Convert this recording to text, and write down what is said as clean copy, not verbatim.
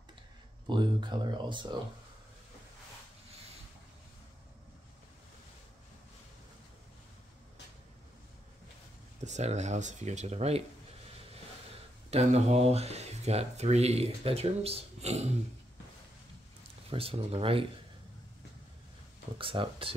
Blue color also. The side of the house, if you go to the right, down the hall, you've got three bedrooms. First one on the right looks out to